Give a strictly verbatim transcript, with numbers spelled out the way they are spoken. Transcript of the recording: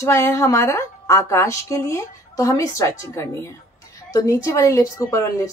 है हमारा आकाश के लिए, तो हमें स्ट्रेचिंग करनी है। तो नीचे वाले लिप्स को ऊपर वाले लिप्स।